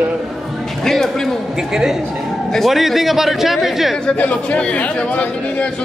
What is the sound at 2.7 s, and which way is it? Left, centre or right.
Speech, centre.